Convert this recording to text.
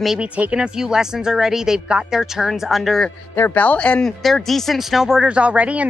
Maybe taken a few lessons already. They've got their turns under their belt and they're decent snowboarders already, and